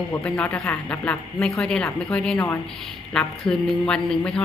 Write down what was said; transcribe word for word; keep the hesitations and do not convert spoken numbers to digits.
หัวเป็นน็อตอะค่ะหลับหลับไม่ค่อยได้หลับไม่ค่อยได้นอน หลับคืนนึงวันหนึ่งไม่เท่า